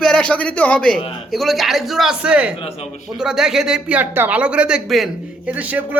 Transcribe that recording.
Pair একসাথে নিতে হবে। হ্যাঁ। এগুলো কি আরেক জোড়া আছে? আরেক জোড়া আছে অবশ্যই। বন্ধুরা দেখে দেই পেয়ারটা ভালো করে দেখবেন, এই যে শেপগুলো।